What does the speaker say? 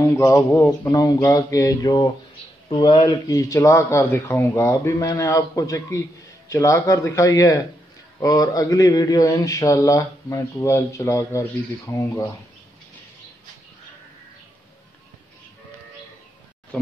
वो बनाऊंगा कि जो ट्यूबवेल की चला कर दिखाऊंगा। अभी मैंने आपको चक्की चला कर दिखाई है और अगली वीडियो इंशाल्लाह मैं ट्यूबवेल चला कर भी दिखाऊंगा। तो।